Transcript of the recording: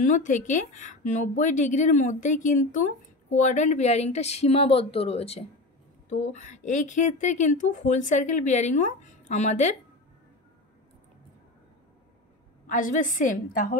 0 থেকে 90 ডিগ্রির মধ্যেই কিন্তু কোয়াড্রেন্ট বিয়ারিংটা সীমাবদ্ধ রয়েছে। তো এই ক্ষেত্রে কিন্তু হোল সার্কেল বিয়ারিংও আমাদের আসবে সেম। তাহলে।